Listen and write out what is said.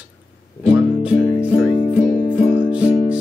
1, 2, 3, 4, 5, 6.